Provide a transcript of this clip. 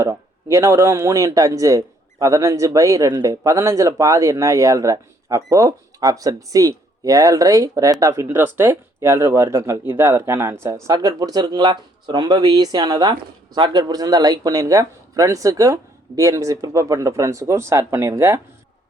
வரும். இங்கே என்ன வரும்? 3 இன்ட்டு 5 15/2. 15இல் பாதி என்ன? 7.5. அப்போது option C 7.5 rate of interest 7.5 வருடங்கள். இதுதான் அதற்கான ஆன்சர். ஷார்ட்கட் பிடிச்சிருக்குங்களா? ஸோ ரொம்பவே ஈஸியானதான். ஷார்ட்கட் பிடிச்சிருந்தா லைக் பண்ணிடுங்க. ஃப்ரெண்ட்ஸுக்கும் டிஎன்பிஎஸ்சி ப்ரிப்பேர் பண்ணுற ஃப்ரெண்ட்ஸுக்கும் ஷேர் பண்ணிடுங்க.